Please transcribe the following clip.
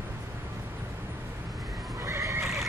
(no speech)